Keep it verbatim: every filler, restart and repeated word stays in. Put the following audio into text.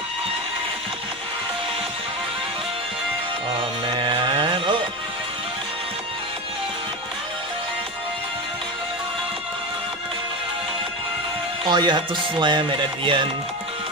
Oh man. Oh. Oh, you have to slam it at the end.